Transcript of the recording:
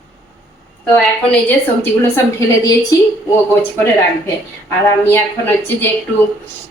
তো এখন এই যে সবজিগুলো সব ঢেলে দিয়েছি, ও গোছ করে রাখবে। আর আমি এখন হচ্ছে যে একটু